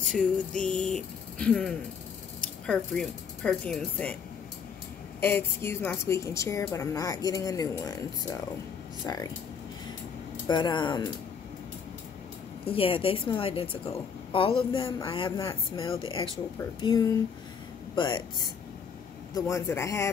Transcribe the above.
To the perfume scent. Excuse my squeaking chair, but I'm not getting a new one, so sorry. But yeah, they smell identical. All of them. I have not smelled the actual perfume, but the ones that I have.